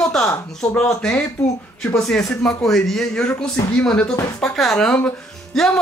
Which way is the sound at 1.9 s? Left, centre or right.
Centre.